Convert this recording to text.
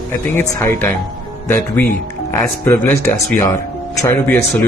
I think it's high time that we, as privileged as we are, try to be a solution.